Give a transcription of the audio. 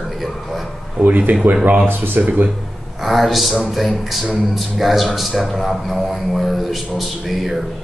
To get into play. What do you think went wrong specifically? I just don't think some guys aren't stepping up, knowing where they're supposed to be or